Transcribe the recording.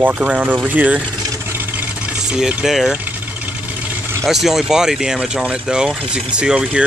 Walk around over here, see it there. That's the only body damage on it though, as you can see over here.